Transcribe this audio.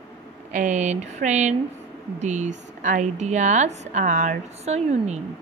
And friends, these ideas are so unique.